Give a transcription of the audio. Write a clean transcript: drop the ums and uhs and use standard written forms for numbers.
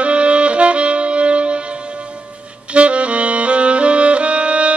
(no speech)